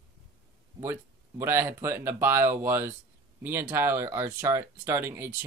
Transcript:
What I had put in the bio was, me and Tyler are starting a